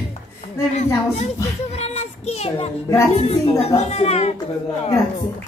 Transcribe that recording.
Noi vediamo sul palco. Sopra la schiena. Grazie sindaco. Grazie molto per... Grazie.